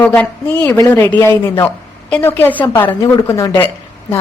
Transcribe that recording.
പോകാൻ നീ ഇവളും റെഡിയായി നിന്നോ എന്നൊക്കെ അച്ഛൻ പറഞ്ഞു കൊടുക്കുന്നുണ്ട്.